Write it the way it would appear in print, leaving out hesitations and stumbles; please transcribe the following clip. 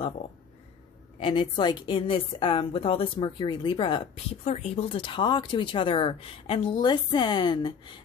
Level. And it's like in this, with all this Mercury Libra, people are able to talk to each other and listen.